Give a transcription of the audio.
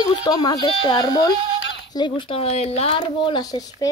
Gustó más de este árbol? ¿Les gustó el árbol, las esferas?